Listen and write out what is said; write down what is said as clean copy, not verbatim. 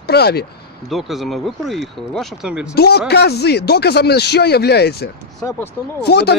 Справі? Доказами ви проїхали, ваш автомобіль. Це Докази! Доказами що являється? Ця постанова Фото.